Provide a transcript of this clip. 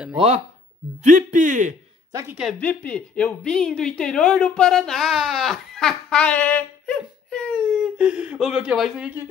Ó, VIP! Sabe o que que é VIP? Eu vim do interior do Paraná! Vamos ver o que mais tem aqui.